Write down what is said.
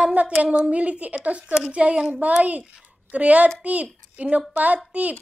Anak yang memiliki etos kerja yang baik, kreatif, inovatif.